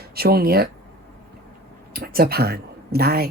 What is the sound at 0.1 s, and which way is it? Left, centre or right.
Speech, right.